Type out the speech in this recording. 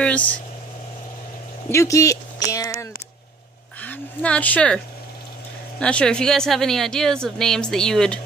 Yuki, and I'm not sure. Not sure if you guys have any ideas of names that you would